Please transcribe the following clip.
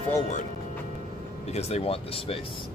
Forward because they want the space.